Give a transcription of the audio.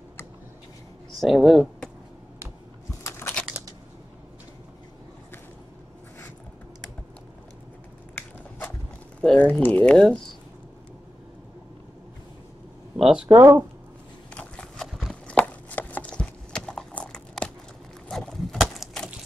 St. Louis. There he is. Musgrove.